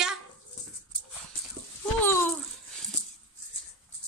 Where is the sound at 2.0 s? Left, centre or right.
Centre.